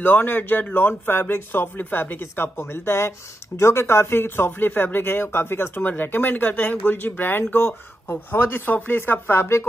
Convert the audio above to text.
Lawn adjust lawn fabric softly fabric इसका आपको मिलता है, जो कि काफ़ी सॉफ्टली फैब्रिक है और काफ़ी कस्टमर रेकमेंड करते हैं गुलजी ब्रांड को। बहुत ही सॉफ्टली इसका फैब्रिक।